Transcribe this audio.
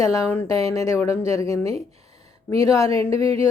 ఎలా ఉంటాయి అనేది ఇవ్వడం జరిగింది. మీరు ఆ రెండు వీడియో.